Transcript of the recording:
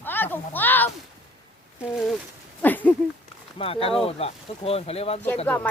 คือ หมากกระโดดว่ะ ทุกคนเขาเรียกว่าลูกกระโดด